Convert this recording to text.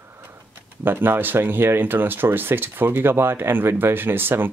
But now it's showing here internal storage 64 GB, Android version is 7.